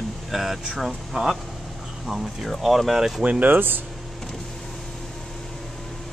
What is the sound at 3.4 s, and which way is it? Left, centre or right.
Speech, right.